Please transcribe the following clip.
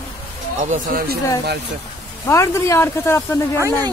Abla sana bir şey diyeyim maalesef. Vardır ya arka taraflarında bir yerlerde.